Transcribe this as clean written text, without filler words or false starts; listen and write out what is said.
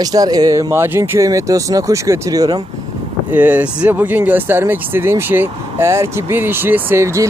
Arkadaşlar Macunköy metrosuna kuş götürüyorum. Size bugün göstermek istediğim şey, eğer ki bir işi sevgiyle